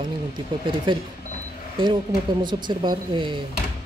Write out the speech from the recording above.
Ningún tipo de periférico. Pero como podemos observar,